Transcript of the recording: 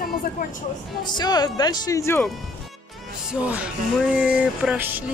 Тема закончилась. Все, дальше идем. Все, мы прошли.